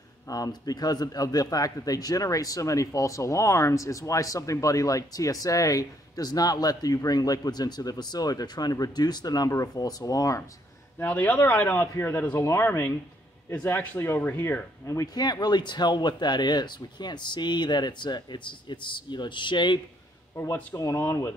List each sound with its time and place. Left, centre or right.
0.3 s a man's voice: left
9.5 s a man's voice: left
11.0 s speech: left
15.1 s speech: left
20.7 s speech: left